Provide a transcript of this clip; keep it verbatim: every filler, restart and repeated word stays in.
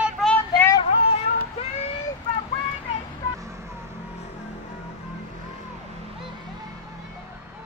From their royalty, but when they